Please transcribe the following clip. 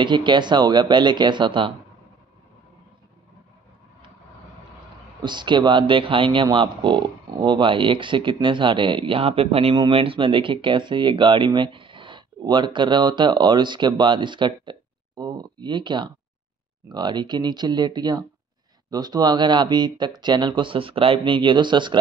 देखिए कैसा हो गया, पहले कैसा था। उसके बाद दिखाएंगे हम आपको, वो भाई एक से कितने सारे हैं। यहाँ पे फनी मोमेंट्स में देखिए कैसे ये गाड़ी में वर्क कर रहा होता है। और उसके बाद इसका ओ ये क्या गाड़ी के नीचे लेट गया। दोस्तों अगर अभी तक चैनल को सब्सक्राइब नहीं किया तो सब्सक्राइब।